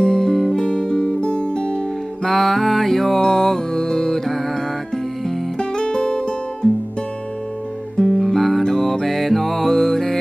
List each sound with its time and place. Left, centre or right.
0.0 s music: centre
1.2 s music: left
2.2 s music: centre
5.6 s music: left
8.1 s music: centre